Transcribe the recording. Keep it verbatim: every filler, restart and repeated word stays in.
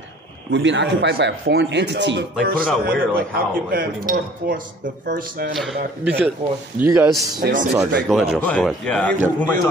We're being occupied by a foreign entity. Like, put it out where? Like how? Like, what do you mean? Force, the first sign of an occupying Because force. you guys, They don't sorry, go ahead, Joe. Go ahead. Yeah. Yep. Who am I talking?